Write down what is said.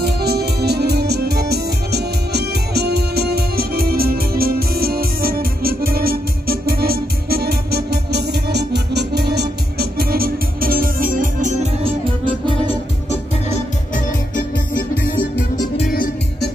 (no speech)